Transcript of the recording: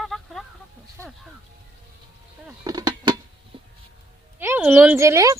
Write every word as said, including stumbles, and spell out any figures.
রাখো রাখো রাখো, সরো, সরো, সরো। উনুন জেলে।